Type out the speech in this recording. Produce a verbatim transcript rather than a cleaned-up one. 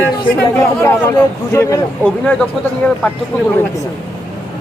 সেই জায়গা থেকে আসলে দুজনের অভিনয় দক্ষতা নিয়ে পার্থক্য করবেন কিনা?